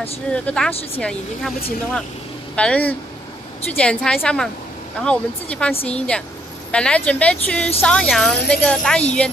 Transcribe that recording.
是个大事情啊，眼睛看不清的话，反正去检查一下嘛，然后我们自己放心一点。本来准备去邵阳那个大医院。